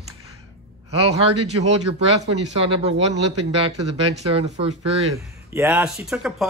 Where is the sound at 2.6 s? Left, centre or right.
Centre.